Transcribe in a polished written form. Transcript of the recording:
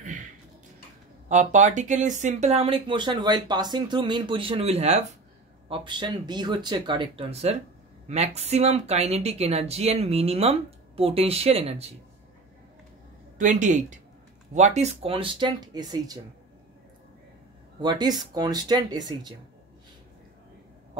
A particle in simple harmonic motion while passing through mean position will have, option B হচ্ছে correct answer, maximum kinetic energy and minimum potential energy. 28. What is constant SHM? What is constant SHM?